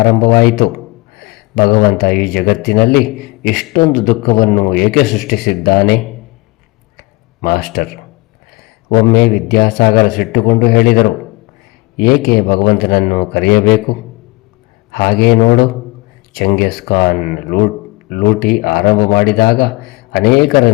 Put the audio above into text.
ಆರಂಭವಾಯಿತು. ಭಗವಂತ ಈ ಜಗತ್ತಿನಲ್ಲಿ ಇಷ್ಟೊಂದು ದುಃಖವನ್ನು ಏಕೆ ಸೃಷ್ಟಿಸಿದ್ದಾನೆ? ಮಾಸ್ಟರ್: ಒಮ್ಮೆ ವಿದ್ಯಾಸಾಗರ ಸಿಟ್ಟುಕೊಂಡು ಹೇಳಿದರು, ಏಕೆ ಭಗವಂತನನ್ನು ಕರೆಯಬೇಕು? ಹಾಗೇ ನೋಡು, ಚೆಂಗಿಸ್ ಖಾನ್ ಲೂಟಿ ಆರಂಭ ಮಾಡಿದಾಗ ಅನೇಕರನ್ನು.